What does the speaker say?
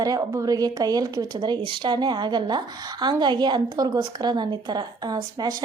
ಒಬ್ಬೊಬ್ಬರಿಗೆ ಕೈಯಲ್ಲಿ ಕಿವುಚಿದ್ರೆ ಇಷ್ಟನೇ ಆಗಲ್ಲ. ಹಾಗಾಗಿ ಅಂಥವ್ರಿಗೋಸ್ಕರ ನಾನು ಈ ಥರ ಸ್ಮ್ಯಾಶ್.